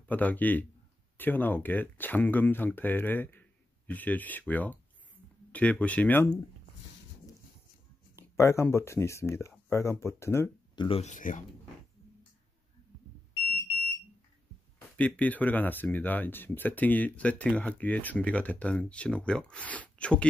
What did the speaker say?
바닥이 튀어나오게 잠금 상태를 유지해 주시고요. 뒤에 보시면 빨간 버튼이 있습니다. 빨간 버튼을 눌러주세요. 삐삐 소리가 났습니다. 지금 세팅을 하기 위해 준비가 됐다는 신호고요. 초기